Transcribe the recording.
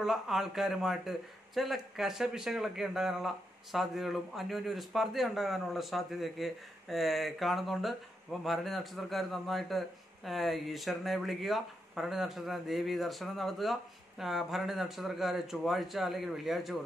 ആൾക്കാരുമായിട്ട് ചില കശപിശകളൊക്കെ ഉണ്ടാകാനുള്ള സാധ്യതകളും അന്യോന്യം ഒരു സ്പർദ്ധ ഉണ്ടാകാനുള്ള സാധ്യതയൊക്കെ കാണുന്നുണ്ട്. അപ്പം ഭരണി നക്ഷത്രക്കാർ നന്നായിട്ട് ഈശ്വരനെ വിളിക്കുക, ഭരണി നക്ഷത്രം ദേവി ദർശനം നടത്തുക. ഭരണി നക്ഷത്രക്കാർ ചൊവ്വാഴ്ച അല്ലെങ്കിൽ വെള്ളിയാഴ്ച.